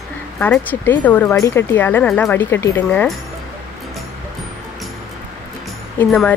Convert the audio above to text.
அரைச்சிட்டு இதை ஒரு வடிகட்டியால் நல்லா வடிகட்டிடுங்க. இந்த மாதிரி.